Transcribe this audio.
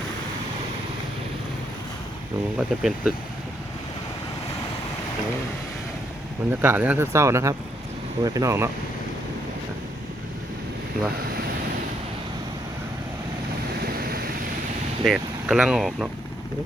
ตรงนู้นก็จะเป็นตึก โอ้ บรรยากาศยามเช้าๆ นะครับ พ่อแม่พี่น้องเนาะ เห็นปะ แดดกำลังออกเนาะ